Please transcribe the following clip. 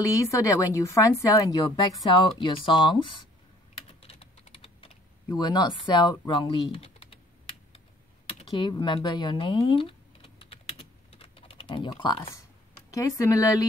So that when you front sell and you back sell your songs, you will not sell wrongly. Okay, remember your name and your class. Okay, similarly,